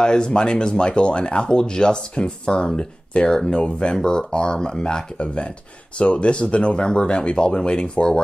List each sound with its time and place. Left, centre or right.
0.0 s speech: left